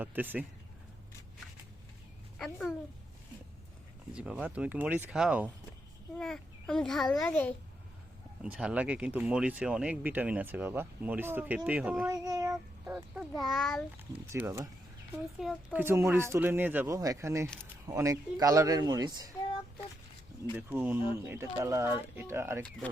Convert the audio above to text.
ভাবতেছি। আব্বু। জি বাবা, তুমি কি মরিচ খাও? না, আমি ঝাল লাগে। ঝাল লাগে, কিন্তু মরিচে অনেক ভিটামিন আছে বাবা, মরিচ তো খেতেই হবে। মরিচের রক্ত তো ঝাল। জি বাবা, মরিচের রক্ত কিছু মরিচ তুলে নিয়ে যাব। এখানে অনেক কালারের মরিচ রক্ত। দেখুন, এটা কালার, এটা আরেক।